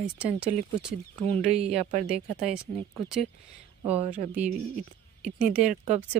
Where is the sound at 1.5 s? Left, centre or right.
Centre.